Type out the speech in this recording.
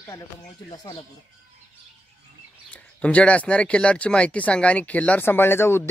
तालुका मोहोळ, जिल्हा सोलापूर. तुमच्याकडे असणाऱ्या खिल्लारची माहिती सांगा आणि खिल्लार सांभाळण्याचा उद्देश.